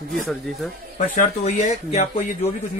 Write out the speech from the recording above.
जी sir, जी sir. पर शर्त वही है कि आपको ये जो भी कुछ।